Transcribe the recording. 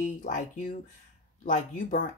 Like you burnt.